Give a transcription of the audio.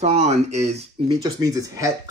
Thon just means it's het.